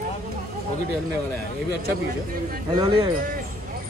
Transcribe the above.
Pocket L में वाला है, ये भी अच्छा पीस है। एल वाले आएगा।